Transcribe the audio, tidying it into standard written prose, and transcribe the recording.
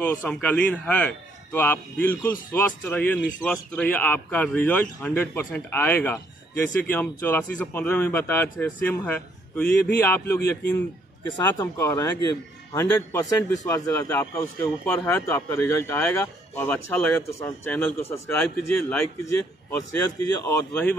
समकालीन है तो आप बिल्कुल स्वस्थ रहिए, निस्वस्थ रहिए, आपका रिजल्ट 100% आएगा। जैसे कि हम 8415 में बताए थे, सेम है, तो ये भी आप लोग यकीन के साथ हम कह रहे हैं कि 100% विश्वास दिलाते हैं आपका उसके ऊपर है तो आपका रिजल्ट आएगा। और अच्छा लगे तो चैनल को सब्सक्राइब कीजिए, लाइक कीजिए और शेयर कीजिए। और रही।